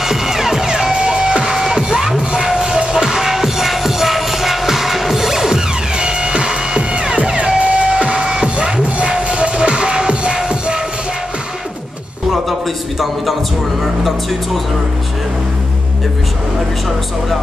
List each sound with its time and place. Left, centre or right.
0.0 s music: centre
0.7 s music: right
2.6 s music: right
2.9 s music: centre
5.9 s music: right
13.0 s a man's voice: centre